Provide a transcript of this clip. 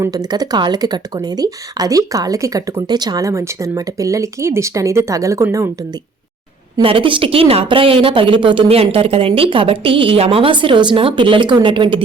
ఉంటుంది కదా కాళ్ళకి కట్టుకునేది, అది కాళ్ళకి కట్టుకుంటే చాలా మంచిదన్నమాట. పిల్లలకి దిష్టి అనేది తగలకుండా ఉంటుంది. నరదిష్టికి నాపరాయి అయినా పగిలిపోతుంది అంటారు కదండి. కాబట్టి ఈ అమావాస్య రోజున పిల్లలకి ఉన్నటువంటి